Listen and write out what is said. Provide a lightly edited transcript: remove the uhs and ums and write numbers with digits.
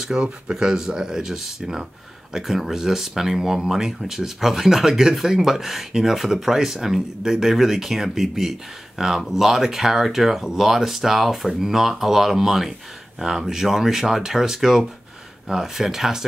Because I just, you know, I couldn't resist spending more money, which is probably not a good thing, but, you know, for the price, I mean, they really can't be beat. A lot of character, a lot of style for not a lot of money. JeanRichard Terrascope, fantastic.